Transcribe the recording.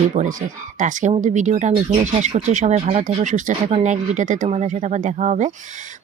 পড়েছে। তো আজকের মধ্যে ভিডিওটা আমি এখানে শেষ করছি। সবাই ভালো থেকো, সুস্থ থেকো। নেক্সট ভিডিওতে তোমাদের সাথে আবার দেখা হবে।